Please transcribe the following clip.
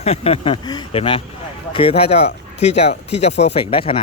เห็นไหม คือถ้าจะที่จะ perfect ได้ขนาด